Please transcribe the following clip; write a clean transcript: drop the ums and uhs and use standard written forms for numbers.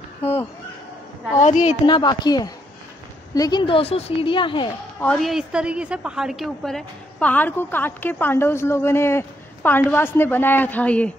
हो। और ये इतना बाकी है, लेकिन 200 सीढ़ियाँ हैं। और ये इस तरीके से पहाड़ के ऊपर है, पहाड़ को काट के पांडवास ने बनाया था ये।